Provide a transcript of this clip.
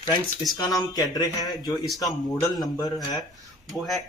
Friends, इसका नाम cadre है। जो इसका मॉडल नंबर है वो है।